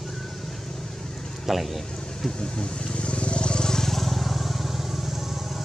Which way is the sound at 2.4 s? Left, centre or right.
Left.